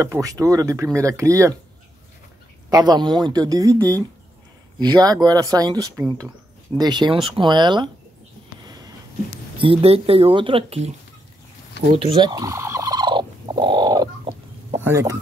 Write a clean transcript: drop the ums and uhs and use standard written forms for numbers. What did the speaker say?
Postura de primeira cria. Tava muito, eu dividi. Já agora saindo os pintos. Deixei uns com ela e deitei outro aqui. Outros aqui. Olha aqui.